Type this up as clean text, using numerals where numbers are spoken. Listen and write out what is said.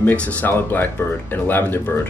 Mix a solid black bird and a lavender bird.